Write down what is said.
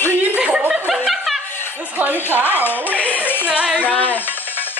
Das kann ich auch. Nein. Nein.